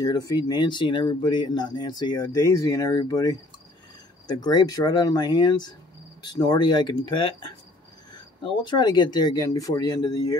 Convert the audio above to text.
Here to feed Nancy and everybody, not Nancy, Daisy and everybody. The grapes right out of my hands. Snorty I can pet. We'll try to get there again before the end of the year.